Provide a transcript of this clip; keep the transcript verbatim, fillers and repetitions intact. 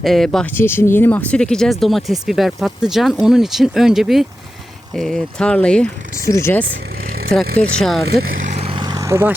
E, bahçe için yeni mahsul ekeceğiz. Domates, biber, patlıcan. Onun için önce bir e, tarlayı süreceğiz. Traktör çağırdık. O bahçe